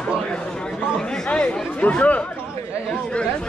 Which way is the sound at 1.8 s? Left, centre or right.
Left.